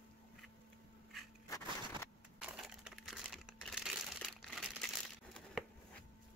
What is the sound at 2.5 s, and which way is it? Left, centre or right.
Crumpling, centre.